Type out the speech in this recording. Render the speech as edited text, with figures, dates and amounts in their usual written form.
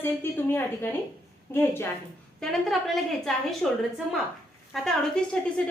असेल ती तुम्ही या ठिकाणी घ्यायची आहे. त्यानंतर आपल्याला घ्यायचं आहे शोल्डरचं माप. आता 38 छातीसाठी.